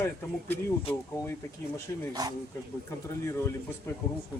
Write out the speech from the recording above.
Тому періоду, коли такі машини, ну, как бы, контролювали безпеку руху.